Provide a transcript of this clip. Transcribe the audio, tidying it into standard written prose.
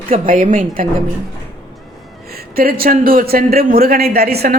பயமேன் தங்கமே. திருச்செந்தூர் சென்று முருகனை தரிசனம்.